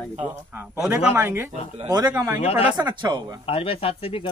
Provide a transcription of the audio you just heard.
हाँ, पौधे कम आएंगे, पौधे कम आएंगे, प्रोडक्शन अच्छा होगा। 5 बाय 7 से भी।